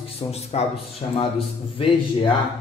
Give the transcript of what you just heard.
Que são os cabos chamados VGA.